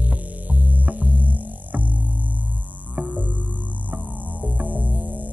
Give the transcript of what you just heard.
(no speech)